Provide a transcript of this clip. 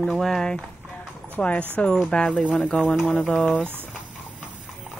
The way. That's why I so badly want to go in one of those.